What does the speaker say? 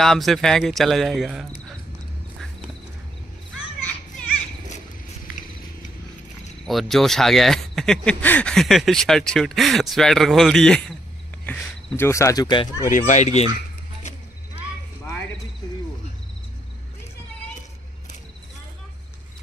आराम से फेंके चला जाएगा। और जोश आ गया है। Shirt shoot sweater खोल दिए, जोश आ चुका है। और ये वाइट गेंद।